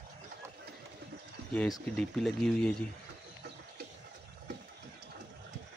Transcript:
ये इसकी डीपी लगी हुई है जी।